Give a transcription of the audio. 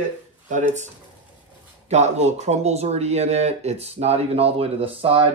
That it's got little crumbles already in it. It's not even all the way to the side.